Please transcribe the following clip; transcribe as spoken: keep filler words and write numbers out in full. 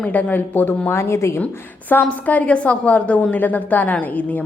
ഇടങ്ങളിൽ പൊതുമാന്യതയും സാംസ്കാരിക സൗഹാർദ്ദവും നിലനിർത്താനാണ് ഈ നിയമം.